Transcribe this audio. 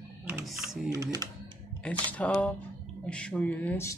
I see you the htop. I show you this.